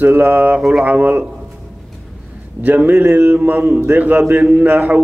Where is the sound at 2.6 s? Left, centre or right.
Right.